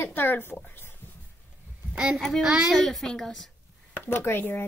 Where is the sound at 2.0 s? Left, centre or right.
Centre.